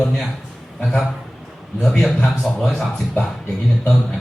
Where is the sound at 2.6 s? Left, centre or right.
Centre.